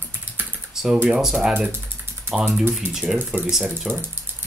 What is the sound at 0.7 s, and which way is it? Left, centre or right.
Computer keyboard, centre.